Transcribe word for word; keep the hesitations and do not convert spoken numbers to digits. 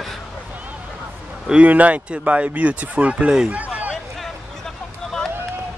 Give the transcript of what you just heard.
Reunited by a beautiful play.